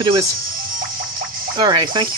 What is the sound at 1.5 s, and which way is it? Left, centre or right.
Speech, centre.